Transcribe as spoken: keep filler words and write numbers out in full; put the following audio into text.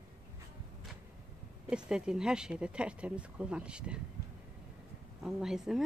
İstediğin her şeyde tertemiz kullan işte. Allah izin.